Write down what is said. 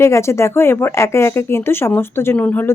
গেছে দেখো। এরপর একে একে কিন্তু সমস্ত যে নুন হলুদ।